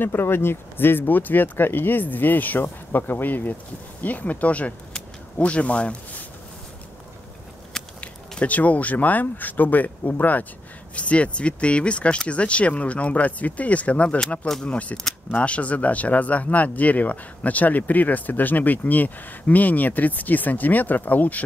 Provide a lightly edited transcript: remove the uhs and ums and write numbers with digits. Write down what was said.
Проводник. Здесь будет ветка и есть две еще боковые ветки. Их мы тоже ужимаем. Для чего ужимаем? Чтобы убрать все цветы. И вы скажете, зачем нужно убрать цветы, если она должна плодоносить? Наша задача разогнать дерево. Вначале приросты должны быть не менее 30 сантиметров, а лучше